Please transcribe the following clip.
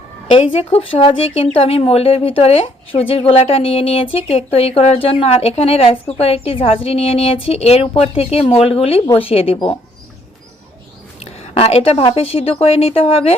এই যে খুব সহজেই কিন্তু আমি মোল্ডের ভিতরে সুজির গোলাটা নিয়ে নিয়েছি কেক তৈরি করার জন্য। আর এখানে রাইস কুকার একটি ঝাঁঝরি নিয়ে নিয়েছি, এর উপর থেকে মোল্ডগুলি বসিয়ে দিব। আর এটা ভাপে সিদ্ধ করে নিতে হবে।